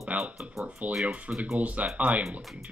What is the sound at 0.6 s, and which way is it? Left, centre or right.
A man's voice, right.